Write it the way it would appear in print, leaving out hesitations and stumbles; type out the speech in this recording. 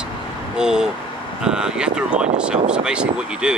Or you have to remind yourself. So basically what you do